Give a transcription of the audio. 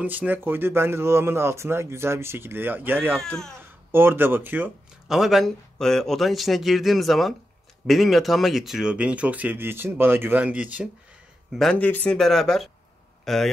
İçine koydu. Ben de dolabın altına güzel bir şekilde yer yaptım. Orada bakıyor. Ama ben odanın içine girdiğim zaman benim yatağıma getiriyor. Beni çok sevdiği için, bana güvendiği için. Ben de hepsini beraber.